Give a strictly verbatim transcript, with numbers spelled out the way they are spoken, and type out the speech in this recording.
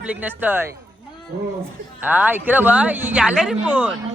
Public नसतंय. हा, इकडं बाय आले रे पण.